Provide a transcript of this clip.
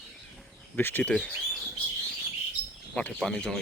বৃষ্টিতে মাঠে পানি জমে।